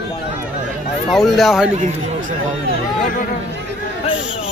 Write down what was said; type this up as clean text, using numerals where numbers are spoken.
Foul দেওয়া হয়নি কিন্তু।